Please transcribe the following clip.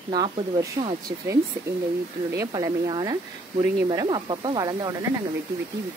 40 வருஷம் ஆச்சு ஃப்ரெண்ட்ஸ். எங்கள் வீட்டினுடைய பழமையான முருங்கை மரம் அப்பப்போ வளர்ந்த உடனே நாங்கள் வெட்டி வெட்டி.